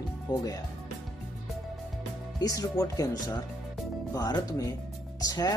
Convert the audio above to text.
हो गया है। इस रिपोर्ट के अनुसार भारत में 6।